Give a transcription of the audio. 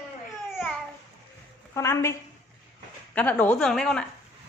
Con ăn đi. Cẩn thận đổ giường đấy con ạ.